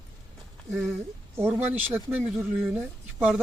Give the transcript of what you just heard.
Orman İşletme Müdürlüğü'ne ihbarda